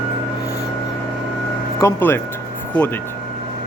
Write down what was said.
В комплект входить.